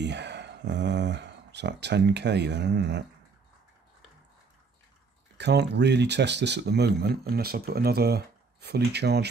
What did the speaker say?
Is that 10k then, isn't it? Can't really test this at the moment unless I put another fully charged